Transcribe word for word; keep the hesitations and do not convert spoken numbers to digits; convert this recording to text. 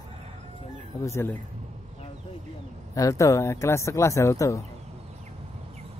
Satu jalur. Halte, kelas sekelas halte.